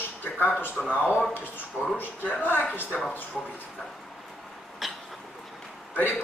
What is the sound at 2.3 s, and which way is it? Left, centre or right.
Speech, left.